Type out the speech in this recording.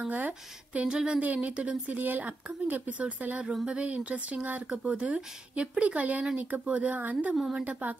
தென்றல் வந்து என்னை தொடும் serial upcoming episodes எல்லாம் ரொம்பவே இன்ட்ரெஸ்டிங்காக இருக்க போது, எப்படி கல்யாணம் நிற்க போகுது அந்த மூமெண்ட்டை பார்க்க.